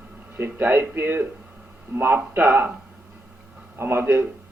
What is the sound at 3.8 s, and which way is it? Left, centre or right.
Speech, right.